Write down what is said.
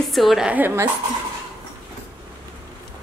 सो रहा है मस्त।